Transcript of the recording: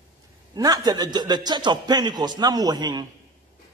Na the Church of Pentecost na mo wɔ hen?